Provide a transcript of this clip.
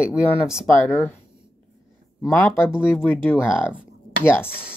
We don't have Spider. Mop, I believe we do have. Yes.